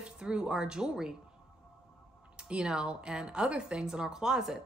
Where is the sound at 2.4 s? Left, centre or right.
Centre.